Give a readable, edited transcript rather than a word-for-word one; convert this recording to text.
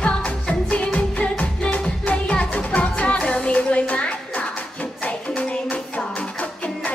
ฉันที่มันคึกนึกเลยอยากจะบอกรักเธอไม่รวยไหมหรอกแค่ใจข้างในไม่ฝ่อคบกันหน่อย。